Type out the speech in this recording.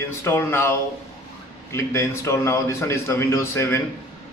Install now, click the install now. This one is the Windows 7.